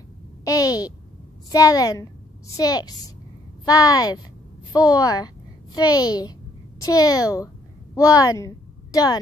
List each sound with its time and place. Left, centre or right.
0.5 s a child's voice: centre